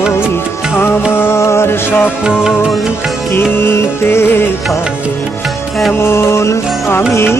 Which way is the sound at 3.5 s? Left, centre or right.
Left.